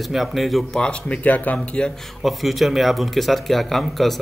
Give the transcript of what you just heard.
जिसमें आपने जो पास्ट में क्या काम किया और फ्यूचर में आप उनके साथ क्या काम कर सकते।